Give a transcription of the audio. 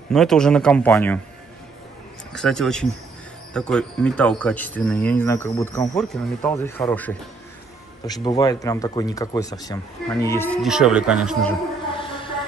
Но это уже на компанию. Кстати, очень такой металл качественный. Я не знаю, как будут конфорки, но металл здесь хороший. Потому что бывает прям такой никакой совсем. Они есть дешевле, конечно же.